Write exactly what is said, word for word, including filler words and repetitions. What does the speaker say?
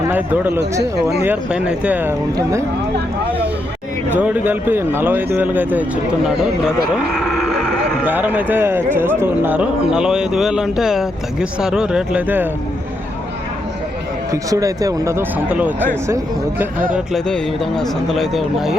ఉన్నాయి దూడలు వచ్చి వన్ ఇయర్ పైన అయితే ఉంటుంది. జోడి కలిపి నలభై ఐదు వేలుగా అయితే చెప్తున్నాడు బ్రదరు. బేరం అయితే చేస్తూ ఉన్నారు. నలభై ఐదు వేలు అంటే తగ్గిస్తారు. రేట్లు అయితే ఫిక్స్డ్ అయితే ఉండదు సంతలో వచ్చేసి. ఓకే, ఆ రేట్లు అయితే ఈ విధంగా సంతలో అయితే ఉన్నాయి.